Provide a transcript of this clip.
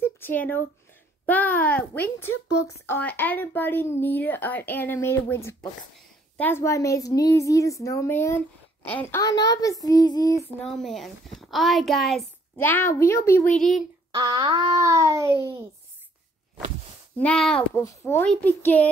Channel. But winter books are anybody needed are animated winter books. That's why I made Sneezy the Snowman and another Sneezy the Snowman. Alright guys, now we'll be reading Ice. Now, before we begin,